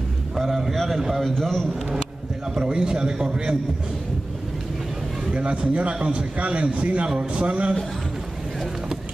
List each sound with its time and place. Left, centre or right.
0.4 s a man's voice: centre
1.4 s speech: centre
2.5 s a man's voice: right
5.3 s a man's voice: right